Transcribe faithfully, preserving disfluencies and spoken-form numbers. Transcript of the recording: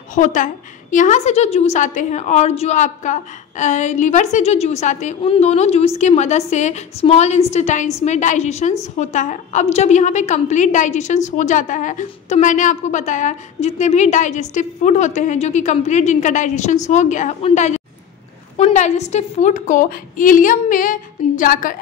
होता है। यहाँ से जो जूस आते हैं और जो आपका लीवर से जो जूस आते हैं, उन दोनों जूस के मदद से स्मॉल इंटेस्टाइन्स में डाइजेशंस होता है। अब जब यहाँ पे कंप्लीट डाइजेशंस हो जाता है तो मैंने आपको बताया जितने भी डाइजेस्टिव फूड होते हैं जो कि कंप्लीट जिनका डाइजेशंस हो गया है, उन डाइजेस्ट उन डाइजेस्टिव फूड को इलियम में जाकर।